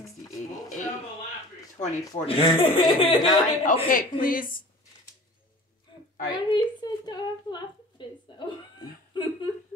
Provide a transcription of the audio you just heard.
60, 88, 20, 40, 89. Okay, please. All right. He said don't have laughing fits though.